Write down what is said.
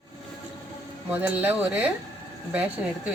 முதல்ல ஒரு பேஷன் எடுத்து.